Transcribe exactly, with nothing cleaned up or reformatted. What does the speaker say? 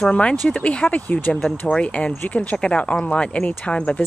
To remind you that we have a huge inventory and you can check it out online anytime by visiting.